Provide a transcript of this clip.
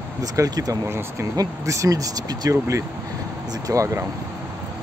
До скольки там можно скинуть? Ну, до 75 рублей за килограмм.